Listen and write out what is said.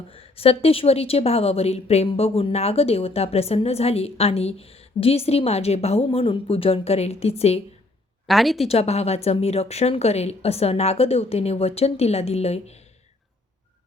सत्येश्वरीचे भावावरील प्रेम बघून नागदेवता प्रसन्न झाली आणि जी स्त्री माझे भाऊ म्हणून पूजन करेल तिचे आणि तिच्या भावाचं मी रक्षण करेल असं नागदेवतेने वचन तिला दिलंय.